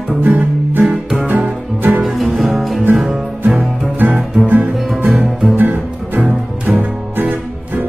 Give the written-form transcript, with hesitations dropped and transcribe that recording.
(no speech)